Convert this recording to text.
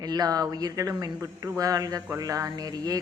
எல்லா உயிர்களும் இன்புற்று வாழ்க. கொல்லா நெறியே.